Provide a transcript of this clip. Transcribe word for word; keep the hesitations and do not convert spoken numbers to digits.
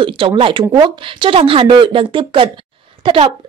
Chống lại Trung Quốc, cho rằng Hà Nội đang tiếp cận thắt học.